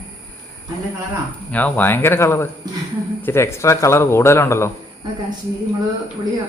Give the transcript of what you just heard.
നല്ല കളറാ. ഞാൻ ഭയങ്കര കളറ്, ഇച്ചിരി എക്സ്ട്രാ കളർ കൂടുതലുണ്ടല്ലോ. അത് കാശ്മീരി മുളക് പൊടിയോ.